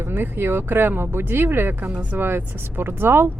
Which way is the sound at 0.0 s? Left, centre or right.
Right.